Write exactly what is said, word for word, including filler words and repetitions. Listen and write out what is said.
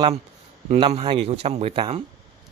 năm năm hai nghìn không trăm mười tám.